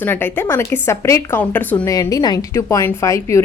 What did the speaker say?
చూస్తున్నట్టయితే మనకి separate counters ఉన్నాయండి. 92.5 ప్యూరిటీ.